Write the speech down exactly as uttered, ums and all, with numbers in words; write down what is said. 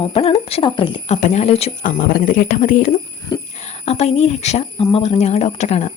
Open ആണ്, പക്ഷെ ഡോക്ടറില്ല. അപ്പം ഞാൻ ആലോചിച്ചു, അമ്മ പറഞ്ഞത് കേട്ടാൽ മതിയായിരുന്നു. അപ്പം ഇനി രക്ഷ അമ്മ പറഞ്ഞ ആ ഡോക്ടറെ കാണാം.